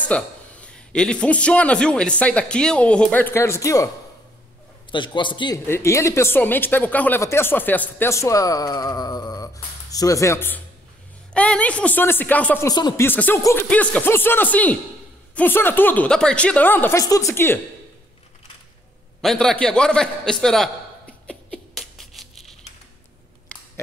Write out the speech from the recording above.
Ele funciona, viu? Ele sai daqui, o Roberto Carlos aqui, ó. Tá de costa aqui. Ele pessoalmente pega o carro, leva até a sua festa, até a seu evento. É, nem funciona esse carro, só funciona o pisca. Seu cu que pisca, funciona assim. Funciona tudo, dá partida, anda, faz tudo isso aqui. Vai entrar aqui agora, vai esperar.